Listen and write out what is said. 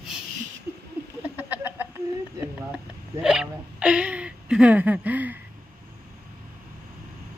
เสียงหัว เสียงหัวไหม